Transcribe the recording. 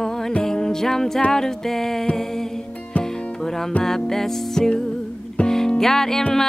Morning, jumped out of bed, put on my best suit, got in my